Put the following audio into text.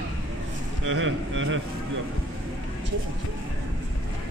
Yok.